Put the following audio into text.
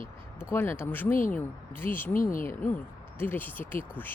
Буквально там жменю, дві жмені, ну, дивлячись, який кущ.